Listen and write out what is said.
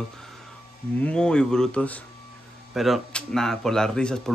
Muy brutos. Pero nada, por las risas, por